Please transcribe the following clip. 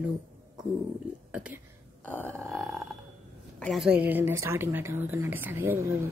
No, cool. Okay. That's why I did in the starting right now. You can understand.